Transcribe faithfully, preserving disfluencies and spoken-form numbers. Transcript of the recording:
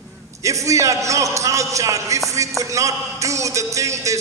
If we had no culture and if we could not do the thing they